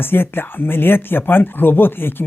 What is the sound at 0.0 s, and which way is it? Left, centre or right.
Speech, left.